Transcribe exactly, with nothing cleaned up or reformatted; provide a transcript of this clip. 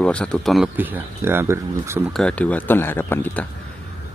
Keluar satu ton lebih ya, ya hampir semoga dua ton lah harapan kita.